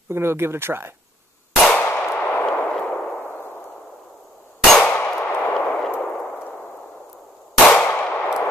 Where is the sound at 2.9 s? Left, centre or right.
Left.